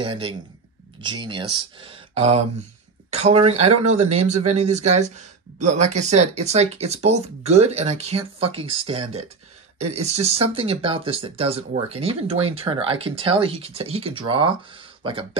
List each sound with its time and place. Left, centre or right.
0.0 s speech: centre